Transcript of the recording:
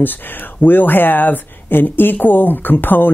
Will have an equal component.